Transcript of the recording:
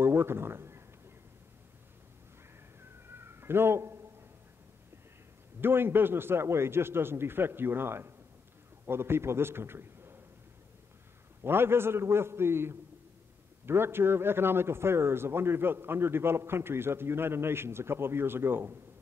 We're working on it. You know, doing business that way just doesn't affect you and I or the people of this country. When I visited with the Director of Economic Affairs of underdeveloped countries at the United Nations a couple of years ago,